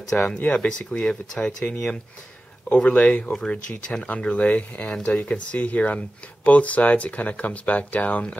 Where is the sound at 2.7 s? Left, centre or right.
Left.